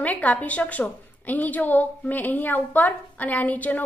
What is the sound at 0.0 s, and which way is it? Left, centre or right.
A woman's voice, left.